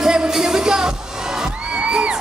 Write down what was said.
Here we go.